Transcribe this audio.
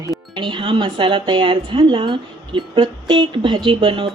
आणि हा मसाला तयार झाला की प्रत्येक भाजी बनवताना.